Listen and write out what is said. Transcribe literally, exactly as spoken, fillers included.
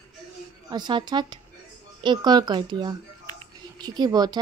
और साथ साथ एक और कर दिया क्योंकि बहुत।